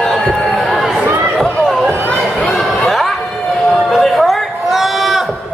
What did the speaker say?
Uh-oh. Yeah? Does it hurt?